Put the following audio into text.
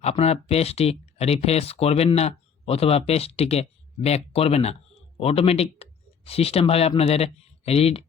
আপনারা পেজটি রিফ্রেশ করবেন না অথবা পেজটিকে ব্যাক করবেন না। অটোমেটিক সিস্টেমভাবে আপনাদের।